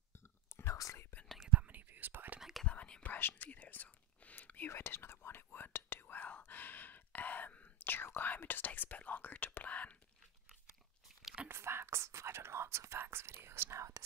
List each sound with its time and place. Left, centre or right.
1.5 s whispering: right
2.6 s whispering: centre
4.6 s whispering: left
11.4 s whispering: right